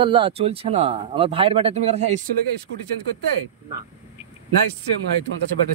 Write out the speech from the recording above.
আল্লাহ চলছে না। আমার ভাইয়ের ব্যাটারি তুমি কাছে এসেছিল স্কুটি চেঞ্জ করতে? না না এসছে ভাই তোমার কাছে ব্যাটারি।